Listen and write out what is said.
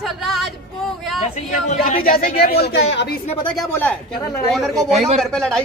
चल रहा, आज वो हो गया, अभी जैसे ये बोल के आए, अभी इसने पता क्या बोला है, ओनर को बोला घर पे लड़ाई।